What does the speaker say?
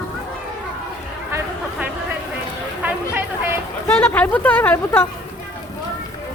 발부터, 발부터 해도 돼. 발부터 해도 돼. 서연아, 발부터 해, 발부터.